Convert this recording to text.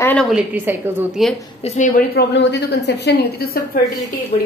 Anovulatory cycles होती हैं, जिसमें एक बड़ी प्रॉब्लम होती है तो कंसेप्शन नहीं होती, तो सब फर्टिलिटी एक बड़ी।